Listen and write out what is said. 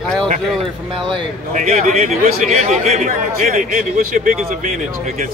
I own jewelry from LA. Hey, Andy, what's your biggest advantage against